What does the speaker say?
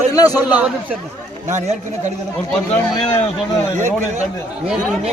என்ன சொல்லலாம்? ஒரு நிமிஷம் இருங்க. நான் ஏற்கனவே கடிதம் ஒரு 10 நாள் முன்னே சொன்னேன், ரோடு. ஏற்கனவே.